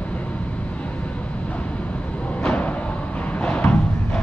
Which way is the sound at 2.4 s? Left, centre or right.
Left.